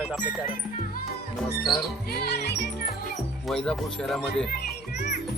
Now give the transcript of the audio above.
आपल्या चॅनल. नमस्कार, मी वैजापूर शहरामध्ये.